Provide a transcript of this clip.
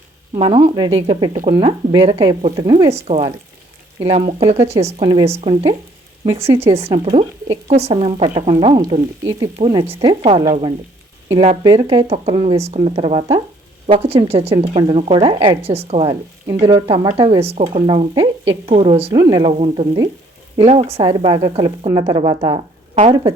మనం రెడీగా పెట్టుకున్న బీరకాయ పొట్టును వేసుకోవాలి. ఇలా ముక్కలుగా చేసుకొని వేసుకుంటే మిక్సీ చేసినప్పుడు ఎక్కువ సమయం పట్టకుండా ఉంటుంది. ఈ టిప్పు నచ్చితే ఫాలో అవ్వండి. ఇలా బీరకాయ తొక్కలను వేసుకున్న తర్వాత ఒక చెంచా చింతపండును కూడా యాడ్ చేసుకోవాలి. ఇందులో టమాటా వేసుకోకుండా ఉంటే ఎక్కువ రోజులు నిలవ ఉంటుంది. ఇలా ఒకసారి బాగా కలుపుకున్న తర్వాత 6.